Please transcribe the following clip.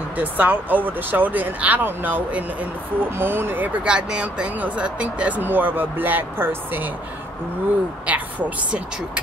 The salt over the shoulder, and I don't know, in the full moon and every goddamn thing else. I think that's more of a black person, rude, Afrocentric.